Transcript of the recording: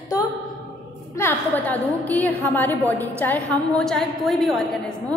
तो मैं आपको बता दूं कि हमारी बॉडी, चाहे हम हो चाहे कोई भी ऑर्गेनिज्म हो,